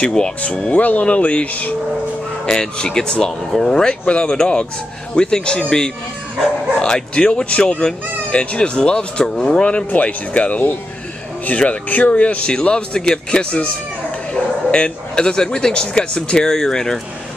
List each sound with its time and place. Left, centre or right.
0.0 s speech: centre
0.7 s speech: left
2.4 s speech: centre